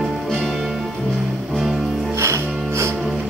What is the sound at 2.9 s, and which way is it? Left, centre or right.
Music, centre.